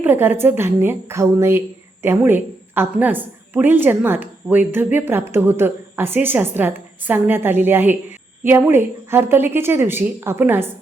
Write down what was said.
प्रकारचं धान्य खाऊ नये, त्यामुळे आपणास पुढील जन्मात वैधव्य प्राप्त होतं असे शास्त्रात सांगण्यात आलेले आहे. यामुळे हरतालिकेच्या दिवशी आपणास